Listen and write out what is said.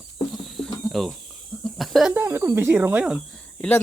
Oh. Ang dami kong bisiro ngayon. Ilan?